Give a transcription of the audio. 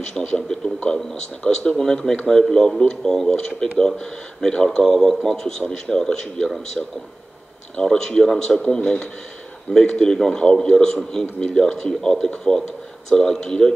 Միջնաժամկետում կայունացնենք։ Այստեղ ունենք մենք նաև լավ լուր, պարոն վարչապետ, դա մեր հարկահավաքման ցուցանիշն է առաջին եռամսյակում։ Առաջին եռամսյակում մենք 1 տրիլիոն 135 միլիարդի ադեկվատ ծրագիրը։